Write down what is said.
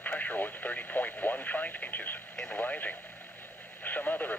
Pressure was 30.15 inches and rising. Some other